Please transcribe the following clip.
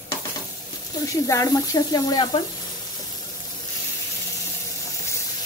थोडीशी जाड मच्छी असल्यामुळे आपण.